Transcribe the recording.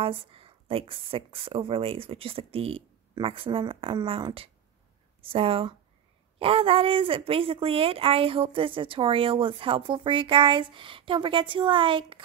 Has like 6 overlays, which is like the maximum amount. So yeah, that is basically it. I hope this tutorial was helpful for you guys. Don't forget to like,